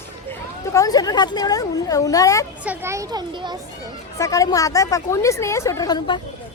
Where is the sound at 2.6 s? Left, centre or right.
Centre.